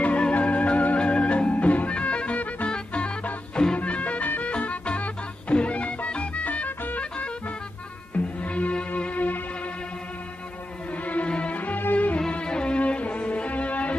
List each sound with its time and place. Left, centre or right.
0.0 s music: left
10.9 s music: left
12.2 s music: centre